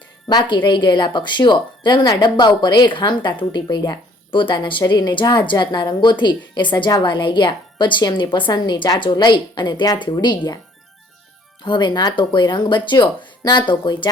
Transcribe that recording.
બાકી રહી ગયેલા પક્ષીઓ રંગના ડબ્બા ઉપર એક હામટા તૂટી પડ્યા. પોતાના શરીરને જાત જાતના રંગોથી એ સજાવવા લાગ્યા. પછી એમની પસંદની ચાંચો લઈ અને ત્યાંથી ઉડી ગયા. હવે ના તો કોઈ રંગ બચ્યો, ના તો કોઈ.